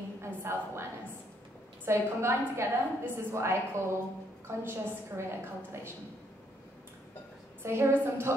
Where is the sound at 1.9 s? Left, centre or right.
Right.